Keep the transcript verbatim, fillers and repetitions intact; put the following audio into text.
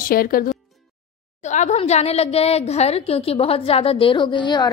Share कर दूँ। तो अब हम जाने लग गए हैं घर, क्योंकि बहुत ज़्यादा देर हो गई है और।